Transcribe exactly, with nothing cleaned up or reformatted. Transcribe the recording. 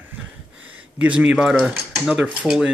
Gives me about a, another full inch.